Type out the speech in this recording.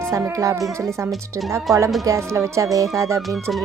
சமைக்கலாம் அப்படின்னு சொல்லி சமைச்சிட்டு இருந்தா. குழம்பு கேஸில் வச்சா வேகாது அப்படின்னு சொல்லி.